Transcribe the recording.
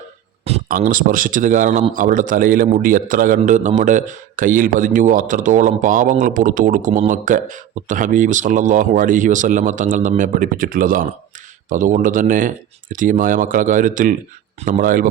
അങ്ങനെ സ്പർശിച്ചത് കാരണം അവരുടെ തലയിലെ മുടി എത്ര കണ്ട് നമ്മുടെ കയ്യിൽ പതിഞ്ഞുവോ അത്രത്തോളം പാപങ്ങൾ പുറത്തു കൊടുക്കുമെന്നൊക്കെ മുത്ത ഹബീബ് സല്ലല്ലാഹു അലൈഹി വസല്ലമ തങ്ങൾ നമ്മെ പഠിപ്പിച്ചിട്ടുള്ളതാണ്. അപ്പം അതുകൊണ്ട് തന്നെ യതീമായ മക്കളെ കാര്യത്തിൽ നമ്മുടെ.